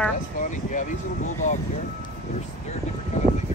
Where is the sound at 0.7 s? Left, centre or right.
Left.